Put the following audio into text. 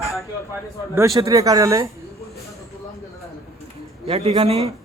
ड क्षेत्रीय कार्यालय या ठिकाणी.